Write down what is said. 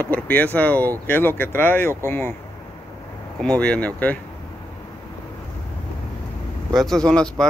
Por pieza o qué es lo que trae o cómo viene, ok. Pues estas son las partes.